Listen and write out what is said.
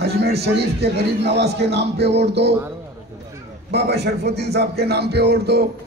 अजमेर शरीफ के गरीब नवाज के नाम पे वोट दो, बाबा शरफुद्दीन साहब के नाम पे वोट दो।